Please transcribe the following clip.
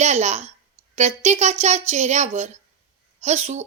आपल्याला प्रत्येकाच्या चेहऱ्यावर हसू.